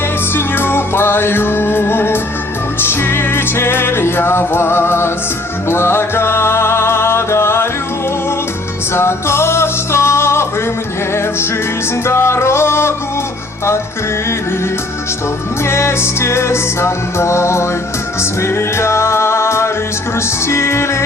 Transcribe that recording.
Песню пою, учитель, я вас благодарю за то, что вы мне в жизнь дорогу открыли, что вместе со мной смеялись, грустили.